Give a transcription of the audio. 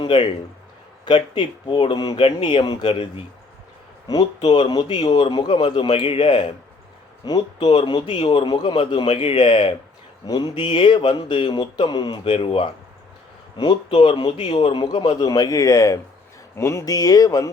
கட்டி போடும் கண்ணியம் கருதி. மூத்தோர் முதியோர் முகமது மகிழ, மூத்தோர் முதியோர் முகமது மகிழ முந்தியே வந்து முத்தமும் பெறுவான். மூத்தோர் முதியோர் முகமது மகிழ முந்தியே வந்து.